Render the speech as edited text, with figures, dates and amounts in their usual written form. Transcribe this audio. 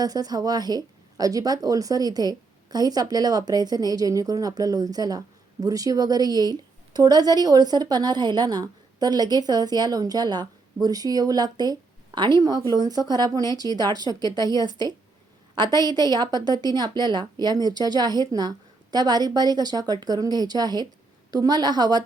असंच हवं आहे. अजिबात ओलसर इथे काहीच आपल्याला वापरायचं नाही, जेणेकरून आपल्या लोणच्याला बुरशी वगैरे येईल. थोडं जरी ओलसरपणा राहिला ना तर लगेचच या लोणच्याला बुरशी येऊ लागते आणि मग लोणचं खराब होण्याची दाट शक्यताही असते. आता इथे या पद्धतीने आपल्याला या मिरच्या ज्या आहेत ना त्या बारीक बारीक अशा कट करून घ्यायच्या आहेत. तुम्हाला हवा.